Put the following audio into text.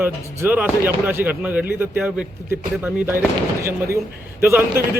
जर असे यापुढे अशी घटना घडली तर त्या व्यक्ती ते प्रेत आम्ही डायरेक्ट पोलीस स्टेशनमध्ये येऊन त्याचा अंत्यविधी.